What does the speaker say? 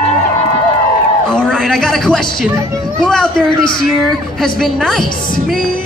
All right, I got a question. Who out there this year has been nice? Me.